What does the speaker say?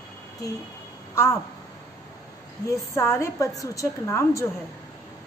कि आप ये सारे पदसूचक नाम जो है।